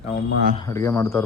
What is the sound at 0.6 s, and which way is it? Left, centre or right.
Speech, centre.